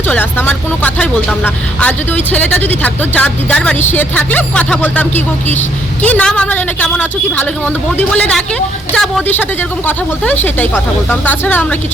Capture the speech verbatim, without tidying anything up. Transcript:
চলে আসতাম, আর কোনো কথাই বলতাম না। আর যদি ওই ছেলেটা যদি থাকতো, যার দিদার বাড়ি, সে থাকলে কথা বলতাম, কি গো, কি কি নাম আমরা জানি না, কেমন আছো, কি ভালো কি মন্দ, বৌদি বলে ডাকে, যা বৌদির সাথে যেরকম কথা বলতে হয় সেটাই কথা বলতাম। তাছাড়া আমরা কিছু।